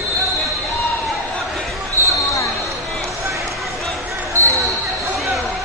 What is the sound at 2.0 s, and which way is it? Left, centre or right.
Basketball bounce, left.